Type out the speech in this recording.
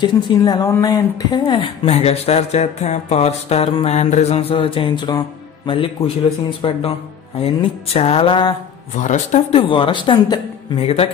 చేసిన సీన్లు ఎలా ఉన్నాయంటే మెగాస్టార్ చేత power star mannerisms చేయించడం, మళ్ళీ ఖుషిలో సీన్స్ పెట్టడం, అవన్నీ చాలా worst of the worst అంతే. మిగతా.